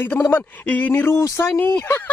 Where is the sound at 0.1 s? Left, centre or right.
Left.